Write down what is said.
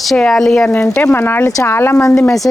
చేయాలి అని అంటే మన వాళ్ళు చాలామంది మెసేజ్.